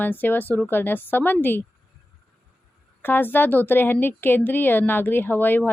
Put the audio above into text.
विमानसेवा सुरू करण्यासंबंधी खासदार धोत्रे यांनी केंद्रीय नागरी हवाई.